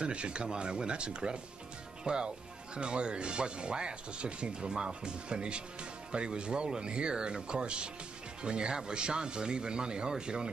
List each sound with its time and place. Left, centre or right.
0.0 s speech: right